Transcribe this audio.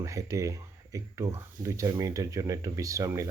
হেঁটে একটু 2-4 মিনিটের জন্য একটু বিশ্রাম নিলাম।